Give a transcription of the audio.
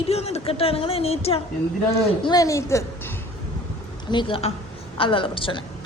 Video ഒന്ന് എടുക്കട്ടെ, നിങ്ങൾ എണീറ്റാ. എന്തിനാണ്? നിങ്ങൾ എണീക്ക്, എണീക്ക്. ആ, അല്ല അല്ല, പ്രശ്നം.